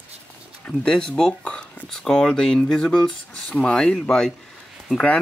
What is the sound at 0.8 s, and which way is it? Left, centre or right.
Speech, centre.